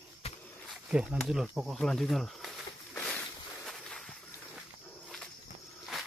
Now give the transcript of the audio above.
Oke, lanjut lur, pokok selanjutnya lur.